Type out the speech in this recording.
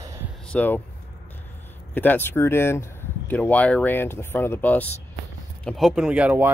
So get that screwed in, get a wire ran to the front of the bus. I'm hoping we got a wire.